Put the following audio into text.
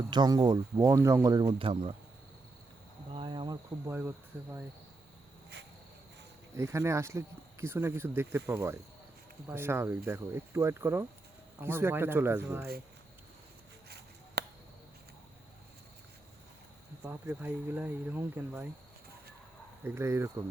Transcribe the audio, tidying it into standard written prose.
জঙ্গল, বন জঙ্গলের মধ্যে আমরা। ভাই আমার খুব ভয় করতেছে ভাই। এখানে আসলে কিছু না কিছু দেখতে পাবাই, ভাই স্বাভাবিক। দেখো একটু ওয়েট করো, কিছু আমার ভয় একটা চলে আসবে। লাগতেছে ভাই। বাপরে ভাই, এগুলা এরকম কেন ভাই? এগুলা এরকম।